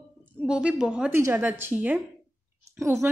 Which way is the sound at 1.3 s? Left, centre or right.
Right.